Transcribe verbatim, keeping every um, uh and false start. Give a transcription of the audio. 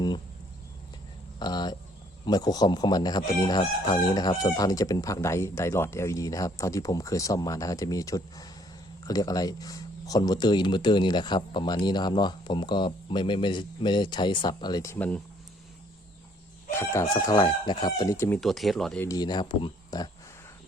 ไมโครคอมของมันนะครับตัวนี้นะครับภาคนี้นะครับ ส่วนภาคนี้จะเป็นภาคไดไดหลอด LED นะครับเท่าที่ผมเคยซ่อมมานะครับจะมีชุด เขาเรียกอะไร converter inverter นี่แหละครับ ประมาณนี้นะครับเนาะผมก็ไม่ไม่ไม่ไม่ได้ใช้ศัพท์อะไรที่มัน ทางการสักเท่าไหร่นะครับ ตอนนี้จะมีตัว test หลอด LED นะครับผมนะ